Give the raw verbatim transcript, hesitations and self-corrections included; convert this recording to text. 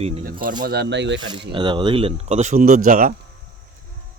কর্ম যার নাই ওই খাটিছি। এই দেখো, দেখলেন কত সুন্দর জায়গা।